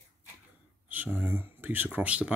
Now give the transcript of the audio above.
So piece across the back.